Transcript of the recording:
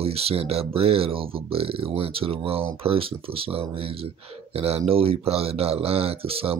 He sent that bread over, but it went to the wrong person for some reason. And I know he probably not lying because some.